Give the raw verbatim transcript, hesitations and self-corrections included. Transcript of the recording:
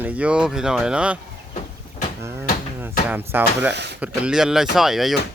นี่อยู่พี่น้อยเนาะ อ่าสามเสาพุ่นแหละเพิ่นก็เลียนลอยซ้อยไว้อยู่